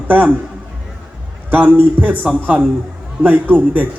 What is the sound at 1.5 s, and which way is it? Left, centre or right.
Speech, right.